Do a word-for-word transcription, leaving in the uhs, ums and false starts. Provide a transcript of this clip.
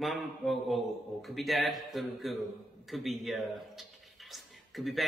Mum, or, or, or could be dad, could, could, could be, uh, could be Ben.